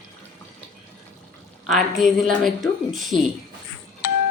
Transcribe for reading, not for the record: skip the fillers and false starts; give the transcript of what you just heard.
আর দিয়ে দিলাম একটু ঘি।